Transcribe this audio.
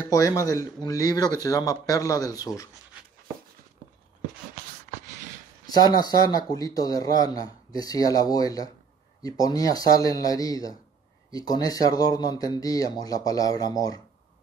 Poema de un libro que se llama Perla del Sur. Sana, sana, culito de rana, decía la abuela, y ponía sal en la herida, y con ese ardor no entendíamos la palabra amor.